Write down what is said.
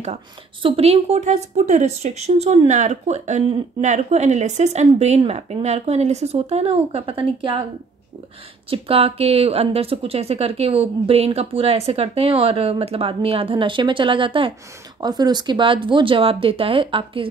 का। Supreme Court has put restrictions on narco analysis and brain mapping. Narco analysis होता है ना, वो पता नहीं क्या चिपका के अंदर से कुछ ऐसे करके वो ब्रेन का पूरा ऐसे करते हैं और मतलब आदमी आधा नशे में चला जाता है और फिर उसके बाद वो जवाब देता है आपके।